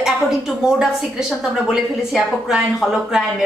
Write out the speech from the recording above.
According to mode of secretion তো আমরা বলে ফেলেছি অ্যাপোক্রাইন, হলোক্রাইন,